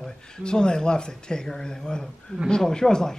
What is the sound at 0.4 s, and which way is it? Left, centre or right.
Speech, centre.